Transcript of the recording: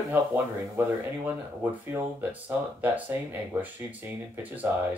Couldn't help wondering whether anyone would feel that same anguish she'd seen in Pitch's eyes.